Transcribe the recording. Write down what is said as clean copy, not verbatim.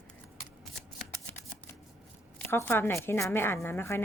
ข้อความไหนที่น้ำไม่อ่านน้ำไม่ค่อย